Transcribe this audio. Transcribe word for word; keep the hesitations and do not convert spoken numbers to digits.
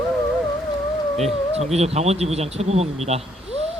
네, 전교조 강원지부장 최구봉입니다.